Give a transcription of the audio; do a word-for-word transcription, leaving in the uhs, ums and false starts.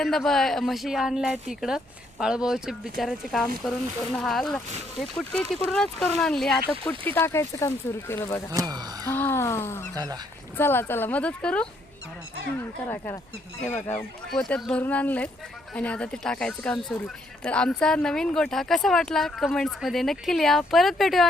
ब- म्हशी आणल्या आहेत तिकडं. बाळूभाऊचे बिचाराचे काम करून करून हाल. हे कुट्टी तिकडूनच करून आणली, आता कुट्टी टाकायचं काम सुरू केलं बघा. हा. चला. चला चला, मदत करू. हम्म, करा करा. हे बघा, पोत्यात भरून आणलंय आणि आता ते टाकायचं काम सुरू आहे. तर आमचा नवीन गोठा कसा वाटला कमेंट्समध्ये नक्की लिहा. परत भेटूया.